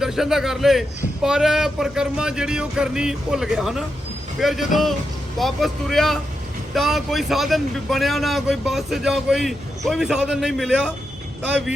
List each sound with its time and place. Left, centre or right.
0.0 s a man's voice: centre